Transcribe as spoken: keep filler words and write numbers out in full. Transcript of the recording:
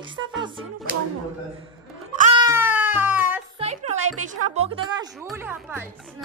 O que você tá fazendo, como? Ah, sai pra lá e beija na boca da Ana Júlia, rapaz.